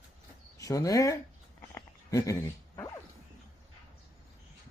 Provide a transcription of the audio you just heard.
시원해?